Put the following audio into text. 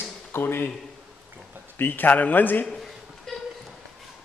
Going to be Karen Lindsay.